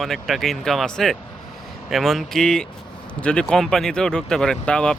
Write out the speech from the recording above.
অনেক টাকা ইনকাম আছে। এমনকি যদি কোম্পানিতেও ঢুকতে পারেন তাও।